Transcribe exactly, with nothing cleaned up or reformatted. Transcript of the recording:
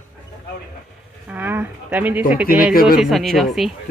Ah, también dice que tiene luz y sonido, sí.